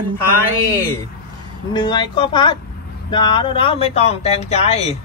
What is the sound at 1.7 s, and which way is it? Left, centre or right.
Speech, centre.